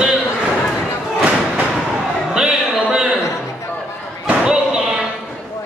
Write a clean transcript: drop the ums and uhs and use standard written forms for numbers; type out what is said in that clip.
Man, oh man. Clothesline.